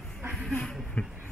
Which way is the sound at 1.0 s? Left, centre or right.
Left.